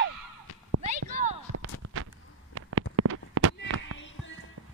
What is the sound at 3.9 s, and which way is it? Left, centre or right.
Music, left.